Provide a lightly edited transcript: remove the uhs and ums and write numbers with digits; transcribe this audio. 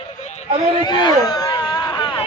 ಅದೇ ರೀತಿ.